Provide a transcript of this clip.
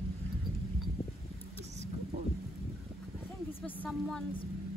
This is cool. I think this was someone's.